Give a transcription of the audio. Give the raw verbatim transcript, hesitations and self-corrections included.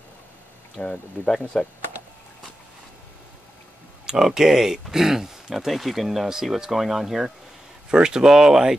Uh, be back in a sec. Okay, I think you can uh, see what's going on here. First of all, I